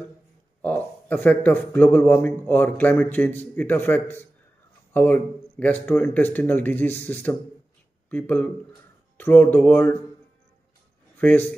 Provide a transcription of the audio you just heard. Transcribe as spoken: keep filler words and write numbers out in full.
Uh, effect of global warming or climate change. It affects our gastrointestinal disease system. People throughout the world face.